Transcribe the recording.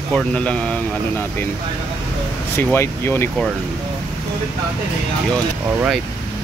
Corn na lang ang ano natin. Si White Unicorn. Yun, alright.